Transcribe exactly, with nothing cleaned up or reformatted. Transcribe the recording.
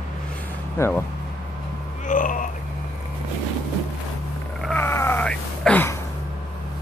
Yeah, well.